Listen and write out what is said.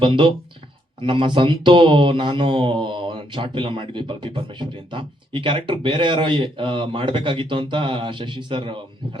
ಬಂದು ನಮ್ಮ ಸಂತು ನಾನು ಶಾರ್ಟ್ ಫಿಲಮ್ ಮಾಡಿದ್ವಿ, ಪಲ್ಪಿ ಪರಮೇಶ್ವರಿ ಅಂತ. ಈ ಕ್ಯಾರೆಕ್ಟರ್ ಬೇರೆ ಯಾರೋ ಮಾಡ್ಬೇಕಾಗಿತ್ತು ಅಂತ ಶಶಿ ಸರ್.